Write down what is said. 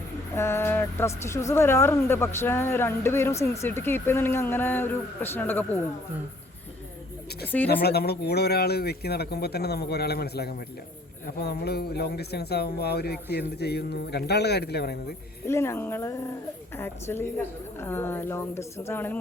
Trust issues വരാറുണ്ട്. പക്ഷേ രണ്ടുപേരും സിൻസിയറിറ്റി കീപ്പ് ചെയ്യുന്നുണ്ടെങ്കിൽ അങ്ങനെ ഒരു പ്രശ്നങ്ങളൊക്കെ പോകും. സീരിയസ്. നമ്മൾ കൂടെ ഒരാൾ വ്യക്തി നടക്കുമ്പോൾ തന്നെ നമുക്ക് ഒരാളെ മനസ്സിലാക്കാൻ പറ്റില്ല. അപ്പോൾ നമ്മൾ ലോങ് ഡിസ്റ്റൻസ് ആകുമ്പോൾ ആ ഒരു വ്യക്തി എന്ത് ചെയ്യുന്നു, രണ്ടാളുടെ കാര്യത്തിലാണ് പറയുന്നത്. ഇല്ല, ഞങ്ങൾ actually long distance ആണെങ്കിലും.